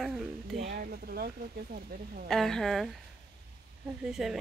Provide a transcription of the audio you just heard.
Y allá del otro lado creo que es arveja, ¿verdad? Ajá. Así se ve.